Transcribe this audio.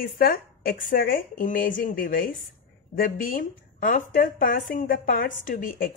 Is the X-ray imaging device. The beam, after passing the parts to be